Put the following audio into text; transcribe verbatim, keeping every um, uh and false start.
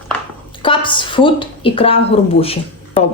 Капс Фуд ікра горбуші.